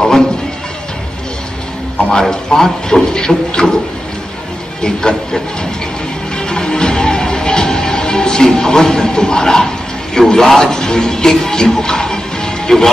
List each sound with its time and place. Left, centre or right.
2.0 s speech: centre
4.8 s speech: centre
6.3 s music: centre
10.1 s speech: centre